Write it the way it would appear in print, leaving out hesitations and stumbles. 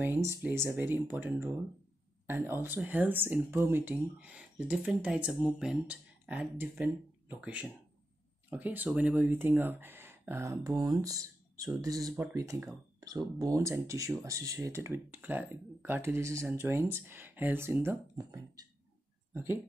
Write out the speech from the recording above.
Joints plays a very important role and also helps in permitting the different types of movement at different location. Okay, so whenever we think of bones, so this is what we think of. So bones and tissue associated with cartilages and joints helps in the movement. Okay.